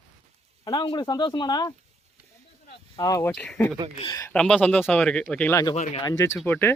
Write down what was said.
அண்ணா உங்களுக்கு சந்தோஷமாண்ணா? ஓகே, ரொம்ப சந்தோஷமாக இருக்குது. ஓகேங்களா? அங்கே பாருங்கள், 5 அச்சு போட்டு.